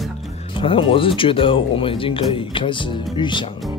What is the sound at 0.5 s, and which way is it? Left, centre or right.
Speech, left.